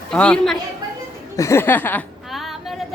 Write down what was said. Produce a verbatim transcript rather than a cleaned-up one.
હા. હા, અમારે.